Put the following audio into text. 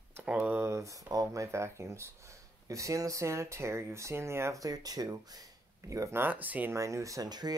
Of all of my vacuums. You've seen the Sanitaire, you've seen the Avalir 2, you have not seen my new Sentria